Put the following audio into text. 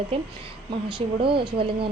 అయితే మహాశివుడు శివలింగం.